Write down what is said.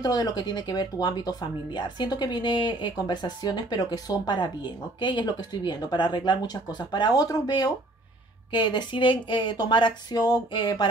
De lo que tiene que ver tu ámbito familiar. Siento que viene conversaciones, pero que son para bien, ¿ok? Es lo que estoy viendo, para arreglar muchas cosas. Para otros veo que deciden tomar acción para